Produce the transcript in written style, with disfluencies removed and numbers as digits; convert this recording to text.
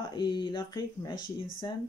يلاقيك مع شي إنسان.